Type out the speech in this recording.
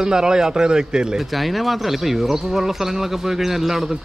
ധാരാളം യാത്ര ചെയ്ത വ്യക്തിയല്ലേ? ചൈന മാത്രമല്ല, ഇപ്പോൾ യൂറോപ്പ് പോലുള്ള സ്ഥലങ്ങളൊക്കെ പോയി കഴിഞ്ഞാൽ എല്ലായിടത്തും.